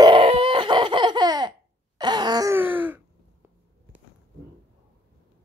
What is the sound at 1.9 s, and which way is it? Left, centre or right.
Groan, centre.